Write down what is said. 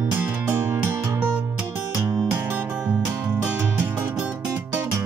(no speech)